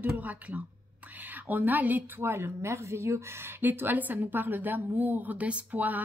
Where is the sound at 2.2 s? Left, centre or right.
Right.